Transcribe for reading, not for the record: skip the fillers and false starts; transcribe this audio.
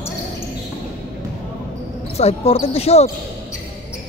5:14 to shoot.